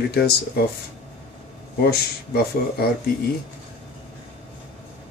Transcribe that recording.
Liters of wash buffer RPE.